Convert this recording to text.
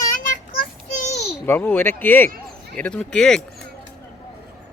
বাবু, এটা কেক, এটা তুমি কেক।